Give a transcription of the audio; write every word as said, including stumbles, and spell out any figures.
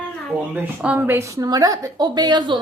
on beş. on beş numara. O beyaz olan.